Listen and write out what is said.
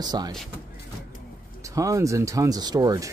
Side. Tons and tons of storage.